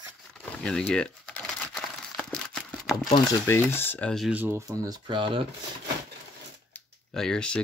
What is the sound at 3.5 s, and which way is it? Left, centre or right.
Speech, left.